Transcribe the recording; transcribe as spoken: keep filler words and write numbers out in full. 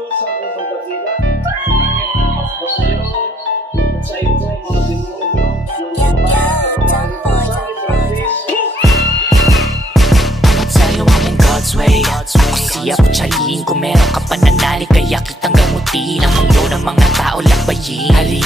Sa unang dakila, humingi ako ng pasba sa iyo, sa ito, mga demonyo, ng mga I'ma tell you I'm in God's way. Ako siya Chaling, kung meron ka pananalig, kaya kitang gamutin. Ang mundo ng mga tao lakbayin. Halika.